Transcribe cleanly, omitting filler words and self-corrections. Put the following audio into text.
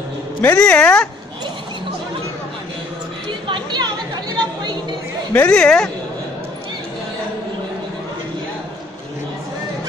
மெதியே மெதியே.